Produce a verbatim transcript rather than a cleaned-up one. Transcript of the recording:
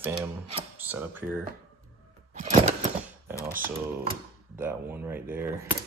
F M set up here, and also that one right there.